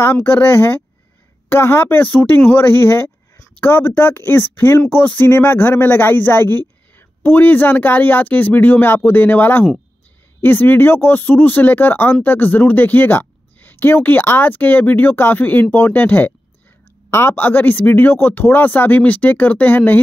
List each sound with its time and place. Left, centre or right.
0.0 s speech: left